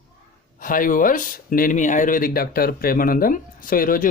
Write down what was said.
Hi viewers, నేను మీ ayurvedic doctor Premanandam. So ఈరోజు